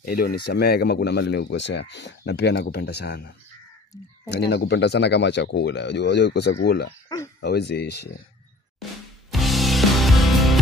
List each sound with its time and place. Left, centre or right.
0.0 s speech: left
4.3 s speech: left
7.1 s speech: centre
7.4 s speech: left
9.3 s music: centre